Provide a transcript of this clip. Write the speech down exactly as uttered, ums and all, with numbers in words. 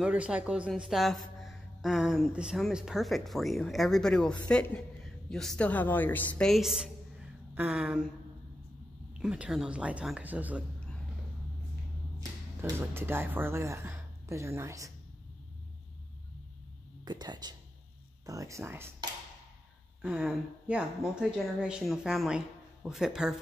Motorcycles and stuff. Um, this home is perfect for you. Everybody will fit. You'll still have all your space. Um, I'm gonna turn those lights on 'cause those look, those look to die for. Look at that. Those are nice. Good touch. That looks nice. Um, yeah, multi-generational family will fit perfect.